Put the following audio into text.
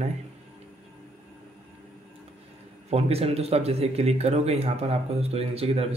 है। फ़ोन की सेटिंग दोस्तों आप जैसे क्लिक करोगे यहाँ पर आपको दोस्तों नीचे की तरफ।